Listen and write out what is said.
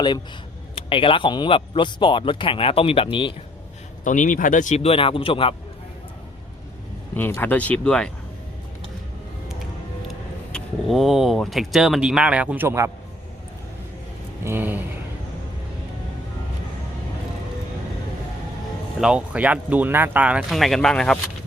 เลย เอกลักษณ์ของแบบรถสปอร์ตรถแข่งนะต้องมีแบบนี้ ตรงนี้มี paddle shift ด้วยนะครับคุณผู้ชมครับ นี่ paddle shift ด้วย โอ้ texture มันดีมากเลยครับคุณผู้ชมครับ นี่ เดี๋ยวเราขออนุญาตดูหน้าตาข้างในกันบ้างนะครับ